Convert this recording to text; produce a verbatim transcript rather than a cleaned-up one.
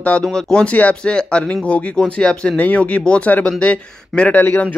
बता दूंगा कौन सी ऐप से अर्निंग होगी, कौन सी ऐप से नहीं होगी। बहुत सारे बंदे मेरा टेलीग्राम।